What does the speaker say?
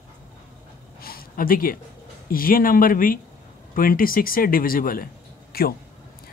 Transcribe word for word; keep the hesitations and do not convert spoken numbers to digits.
अब देखिए ये नंबर भी छब्बीस से डिविजिबल है, क्यों?